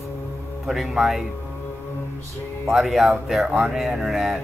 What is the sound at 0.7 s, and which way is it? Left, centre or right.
Speech, centre.